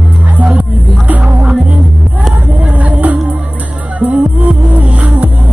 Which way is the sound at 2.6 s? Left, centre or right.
Right.